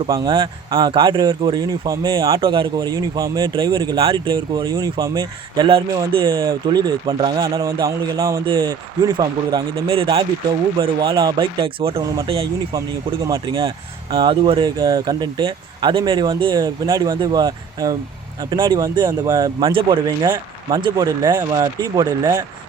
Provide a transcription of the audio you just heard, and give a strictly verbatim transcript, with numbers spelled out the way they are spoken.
கொடுப்பாங்க. கார் டிரைவருக்கு ஒரு யூனிஃபார்மு, ஆட்டோக்காருக்கு ஒரு யூனிஃபார்மு, டிரைவருக்கு லாரி டிரைவருக்கு ஒரு யூனிஃபார்மு. எல்லாருமே வந்து தொழில் பண்ணுறாங்க. அதனால் வந்து அவங்களுக்கெல்லாம் வந்து யூனிஃபார்ம் கொடுக்குறாங்க. இந்தமாரி Rapido, Uber, Ola, bike taxi ஓட்டுறவங்களுக்கு மட்டும் ஏன் யூனிஃபார்ம் நீங்கள் கொடுக்க மாட்றீங்க? அது ஒரு க கண்டென்ட்டு. அதேமாரி வந்து பின்னாடி வந்து பின்னாடி வந்து அந்த மஞ்சள் போர்டு வைங்க. மஞ்சள் போர்டு இல்லை, டீ போர்டு இல்லை.